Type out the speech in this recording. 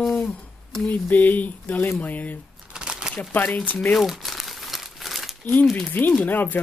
No eBay da Alemanha, né? Tinha parente meu indo e vindo, né? Obviamente.